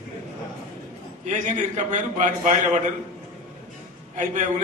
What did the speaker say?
వేసిండ్రు, ఇరకపోయారు, బావిలో పడ్డారు, అయిపోయి.